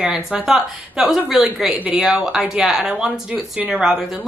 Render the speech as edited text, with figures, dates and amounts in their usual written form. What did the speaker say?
And I thought that was a really great video idea, and I wanted to do it sooner rather than